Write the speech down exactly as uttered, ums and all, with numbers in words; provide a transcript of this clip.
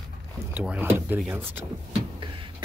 To where I don't have to bid against.